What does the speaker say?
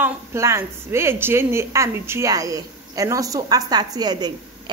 Plant wei yɛ gyeene a meduaeɛ, ɛno nso astart yɛ den.